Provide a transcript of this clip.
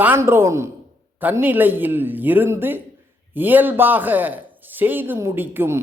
சான்றோன் தன்னிலையில் இருந்து இயல்பாக செய்து முடிக்கும்.